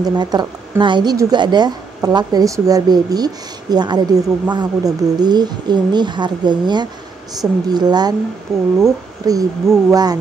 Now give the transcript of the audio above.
Nah, ini juga ada perlak dari Sugar Baby yang ada di rumah, aku udah beli. Ini harganya 90 ribuan.